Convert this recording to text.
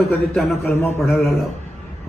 कधी त्यांना कलमा पढायला लाव.